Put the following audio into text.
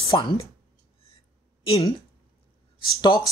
Fund in stocks.